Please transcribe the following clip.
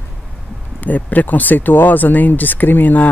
preconceituosa, nem discriminar.